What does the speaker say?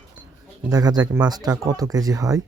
দেখা যাক মাছটা কত কেজি হয়।